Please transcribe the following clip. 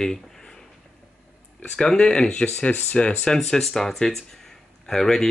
Scanned it and it just says sensor started, ready.